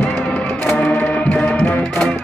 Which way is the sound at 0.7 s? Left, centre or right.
Left.